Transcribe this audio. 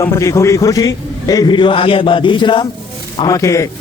দম্পতি খুবই খুশি। এই ভিডিও আগে একবার দিয়েছিলাম, আমাকে।